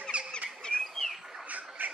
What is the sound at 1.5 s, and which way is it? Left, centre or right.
Frog, right.